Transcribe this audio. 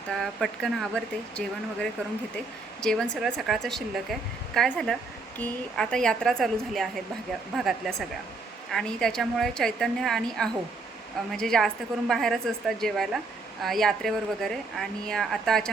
आता पटकन आवरते, जेवण वगैरे करून घेते. जेवण सगळं सकाळचं शिल्लक आहे. काय झालं की आता यात्रा चालू झाल्या आहेत भागातल्या सगळ्या, आणि त्याच्यामुळे चैतन्य आणि आहो म्हणजे जास्त करून बाहेरच असतात जेवायला यात्रेवर वगैरे. आणि आता अचानक.